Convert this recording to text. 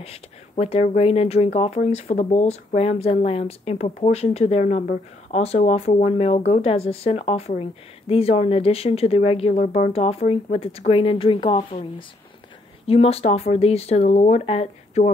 With their grain and drink offerings for the bulls, rams, and lambs, in proportion to their number. Also offer one male goat as a sin offering. These are in addition to the regular burnt offering with its grain and drink offerings. You must offer these to the Lord at your